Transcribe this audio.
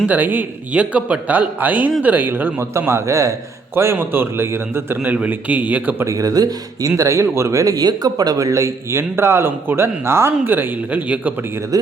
இந்த ரயில் இயக்கப்பட்டால் 5 ரயில்கள் மொத்தமாக கோயம்புத்தூரில் இருந்து திருநெல்வேலிக்கு இயக்கப்படுகிறது. இந்த ரயில் ஒருவேளை இயக்கப்படவில்லை என்றாலும் கூட 4 ரயில்கள் இயக்கப்படுகிறது.